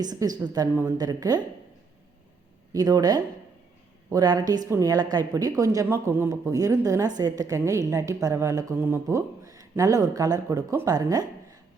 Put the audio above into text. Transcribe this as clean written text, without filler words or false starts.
பிசுபிசுப்பு தன்மை வந்திருக்கு. இதோட ஒரு அரை டீஸ்பூன் ஏலக்காய் பொடி, கொஞ்சமாக குங்குமப்பூ இருந்ததுன்னா சேர்த்துக்கங்க, இல்லாட்டி பரவாயில்ல. குங்குமப்பூ நல்ல ஒரு கலர் கொடுக்கும் பாருங்கள்.